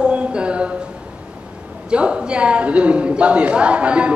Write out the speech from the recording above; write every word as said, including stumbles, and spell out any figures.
Ke Jogja, Waktu itu belum bupati ya, Barat. Nadiem belum.